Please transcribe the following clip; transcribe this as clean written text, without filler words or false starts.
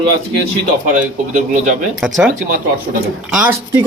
আজকে শীত অফারে কবুতরগুলো যাবে। আচ্ছা। আজকে মাত্র 800 টাকা। কি?